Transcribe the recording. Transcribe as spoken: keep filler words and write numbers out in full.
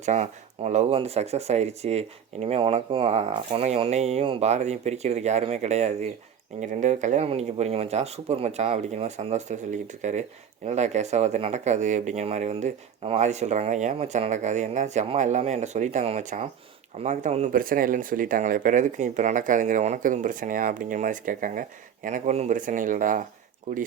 மச்சான், உன் லவ் வந்து சக்ஸஸ் ஆயிடுச்சு. இனிமேல் உனக்கும் உன்னையும் உன்னையும் பாரதியும் பிரிக்கிறதுக்கு யாருமே கிடையாது. நீங்கள் ரெண்டு பேரும் கல்யாணம் பண்ணிக்க போகிறீங்க மச்சான், சூப்பர் மச்சான் அப்படிங்கிற மாதிரி சந்தோஷத்தை சொல்லிக்கிட்டு இருக்காரு. என்னடா கேசவ், அது நடக்காது அப்படிங்கிற மாதிரி வந்து நம்ம ஆதி சொல்கிறாங்க. ஏன் மச்சான் நடக்காது, என்னாச்சு? அம்மா எல்லாமே என்கிட்ட சொல்லிட்டாங்க மச்சான், அம்மாவுக்கு தான் ஒன்றும் பிரச்சனை இல்லைன்னு சொல்லிட்டாங்களே, பிறகு எதுக்கு நீ இப்போ நடக்காதுங்கிற, உனக்கு எதுவும் பிரச்சனையா அப்படிங்கிற மாதிரி கேட்காங்க. எனக்கு ஒன்றும் பிரச்சனை இல்லைடா, கூடி.